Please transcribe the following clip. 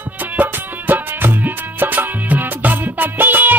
जब तक ये।